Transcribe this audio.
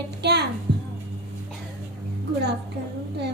Camp. Good afternoon to.